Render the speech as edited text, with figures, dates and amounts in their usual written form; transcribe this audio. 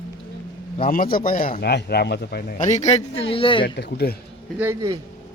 रामाचा पाया. नाही, रामाचा पाय नाही. अरे, काय तिथे लिहिलंय? कुठे? हे काय ते?